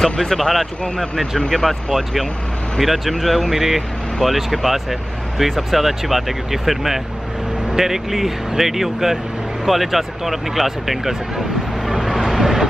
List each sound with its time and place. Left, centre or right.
0.0 s speech: centre
12.3 s vehicle: centre